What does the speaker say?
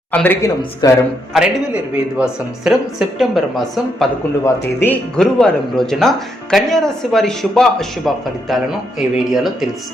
అందరికీ నమస్కారం. 2025వ సంవత్సరం సెప్టెంబర్ మాసం 11వ తేదీ గురువారం రోజున కన్యారాశి వారి శుభ అశుభ ఫలితాలను ఈ వీడియోలో.